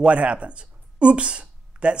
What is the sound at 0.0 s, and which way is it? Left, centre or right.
Speech, right.